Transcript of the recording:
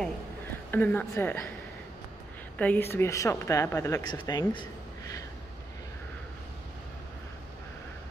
And then that's it. There used to be a shop there by the looks of things.